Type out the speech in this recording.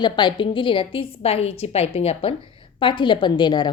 Piping दिली ना, तीच बाहीची पायपिंग आपण पाठीला पण देणार आहोत.